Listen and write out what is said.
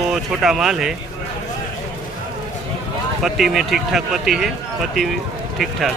छोटा माल है, पत्ती में ठीक ठाक पत्ती है, पत्ती ठीक ठाक।